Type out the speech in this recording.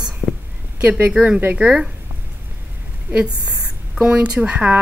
Get bigger and bigger, it's going to